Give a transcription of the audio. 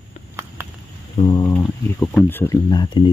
So, ikukunsult natin.